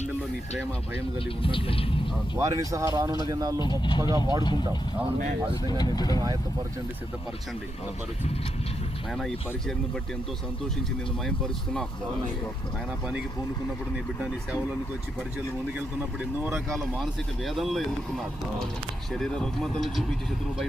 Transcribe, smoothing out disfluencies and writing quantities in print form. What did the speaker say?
గుండెల్లో నీ ప్రేమ భయం కలిగి ఉన్నట్లయితే వారిని సహా రానున్న దినాల్లో గొప్పగా వాడుకుంటావు. ఆ విధంగా నీ బిడ్డను ఆయత్తపరచండి, సిద్ధపరచండి. ఆయన ఈ పరిచర్యను బట్టి ఎంతో సంతోషించి నేను మయంపరుస్తున్నాం. ఆయన పనికి పూనుకున్నప్పుడు నీ బిడ్డ నీ సేవలోనికి వచ్చి పరిచయలు ముందుకెళ్తున్నప్పుడు ఎన్నో రకాల మానసిక వేదనలు ఎదుర్కొన్నాడు. శరీర రుగ్మతలు చూపించి శత్రువు.